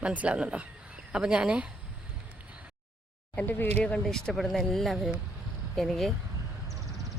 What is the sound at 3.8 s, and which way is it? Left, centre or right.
Speech, left.